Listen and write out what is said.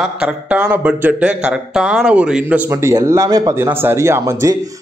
கரெக்டான பட்ஜெட்டு, கரெக்டான ஒரு இன்வெஸ்ட்மெண்ட் எல்லாமே பார்த்தீங்கன்னா சரியாக அமைஞ்சு.